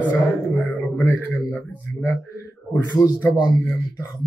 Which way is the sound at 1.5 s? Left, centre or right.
Left.